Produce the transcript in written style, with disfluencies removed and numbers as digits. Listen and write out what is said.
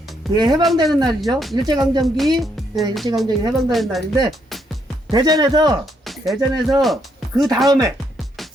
그게 해방되는 날이죠. 일제강점기, 네, 일제강점기 해방되는 날인데, 대전에서 그 다음에.